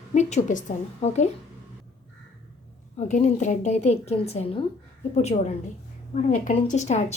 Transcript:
మీకు చూపిస్తాను. ఓకే, నేను థ్రెడ్ అయితే ఎక్కించాను. ఇప్పుడు చూడండి, మనం ఎక్కడి నుంచి స్టార్ట్.